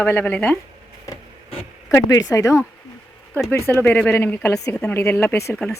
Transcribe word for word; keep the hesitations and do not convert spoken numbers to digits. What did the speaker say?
Available ಇದೆ. Cut beads ಇದು. Cut ಬೀಡ್ಸಲ್ಲೂ ಬೇರೆ ಬೇರೆ ನಿಮಗೆ ಕಲರ್ಸ್ ಸಿಗುತ್ತೆ ನೋಡಿ. ಇದೆಲ್ಲ ಪೇಸ್ಟಲ್ ಕಲರ್ಸ್.